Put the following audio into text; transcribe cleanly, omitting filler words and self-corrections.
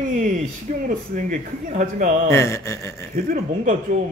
식용으로 쓰는 게 크긴 하지만 걔들은 뭔가 좀.